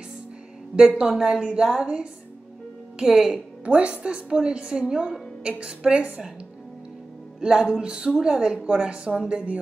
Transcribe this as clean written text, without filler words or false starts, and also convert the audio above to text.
De tonalidades que, puestas por el Señor, expresan la dulzura del corazón de Dios.